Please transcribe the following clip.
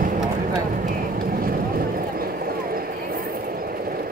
Ahorita.